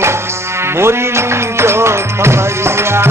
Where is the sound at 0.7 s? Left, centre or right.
Right.